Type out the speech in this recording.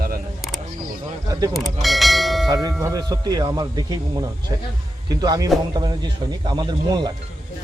দেখুন, শারীরিকভাবে সত্যি আমার দেখেই মনে হচ্ছে, কিন্তু আমি মমতা ব্যানার্জির সৈনিক, আমাদের মন লাগে।